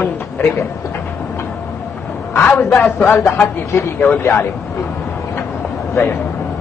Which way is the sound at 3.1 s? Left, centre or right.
Left.